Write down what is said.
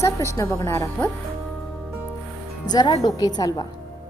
प्रश्न बघणार आहोत. जरा डोके चालवा.